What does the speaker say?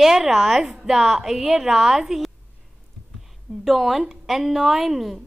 ये राज ही। Don't annoy me.